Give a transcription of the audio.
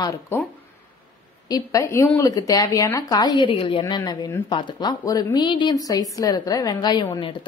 இருக்கும். இப்போ இவங்களுக்கு தேவையான காய்கறிகள் என்னென்ன வேணும்னு பார்த்துக்கலாம். ஒரு மீடியம் சைஸ்ல இருக்கிற வெங்காயம் ஒன்று எடுத்து.